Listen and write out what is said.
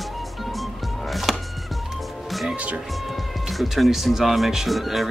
All right, gangster. Let's go turn these things on and make sure that